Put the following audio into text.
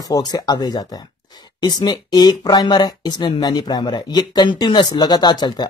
Fork से away जाता है। इसमें एक प्राइमर है, इसमें मैनी प्राइमर है, ये कंटिन्यूअस लगातार चलता है।